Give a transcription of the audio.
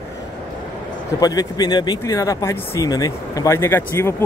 Você pode ver que o pneu é bem inclinado a parte de cima, né? Cambagem negativa.